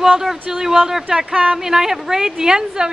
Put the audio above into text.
Waldorf, JulieWaldorf.com, and I have Ray Dienzo